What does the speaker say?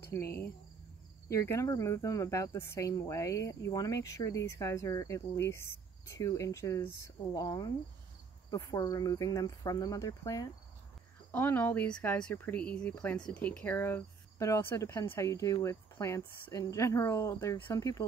To me. You're going to remove them about the same way. You want to make sure these guys are at least 2 inches long before removing them from the mother plant. All in all, these guys are pretty easy plants to take care of, but it also depends how you do with plants in general. There's some people